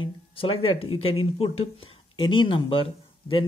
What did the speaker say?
So like that you can input any number, then.